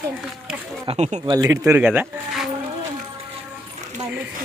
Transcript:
వాళ్ళు తిడుతురు కదా.